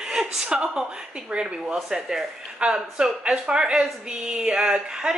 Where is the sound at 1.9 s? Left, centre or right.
Centre.